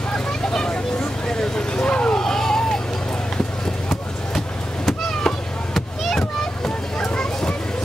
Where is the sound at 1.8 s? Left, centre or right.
Centre.